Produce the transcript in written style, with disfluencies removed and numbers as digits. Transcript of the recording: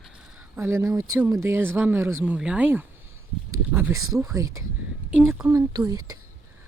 Але на оцьому, де я з вами розмовляю, а ви слухаєте і не коментуєте.